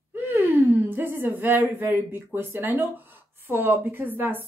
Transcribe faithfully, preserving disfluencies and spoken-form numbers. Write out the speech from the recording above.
Hmm, this is a very, very big question. I know for, because that's